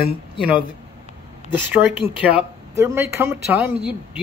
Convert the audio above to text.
And, you know, the striking cap, there may come a time you